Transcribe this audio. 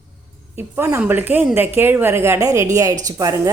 இப்போ நம்மளுக்கு இந்த கேழ்வரகு அடை ரெடி ஆயிடுச்சு பாருங்கள்.